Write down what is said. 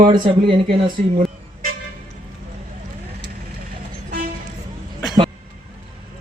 Ward సభ్యులుగా ఎన్నికైన శ్రీ.